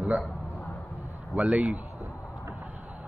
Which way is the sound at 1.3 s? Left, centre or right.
Right.